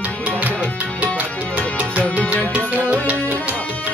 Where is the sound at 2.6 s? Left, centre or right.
Right.